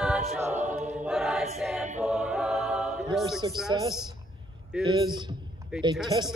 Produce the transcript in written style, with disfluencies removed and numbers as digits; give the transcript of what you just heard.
Show what I stand for. Your success is a testament.